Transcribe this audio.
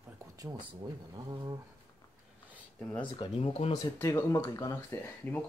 ぱりこっちの方がすごいんだな。でもなぜかリモコンの設定がうまくいかなくて、リモコ